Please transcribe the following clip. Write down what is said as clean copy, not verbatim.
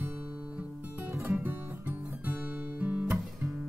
(no speech)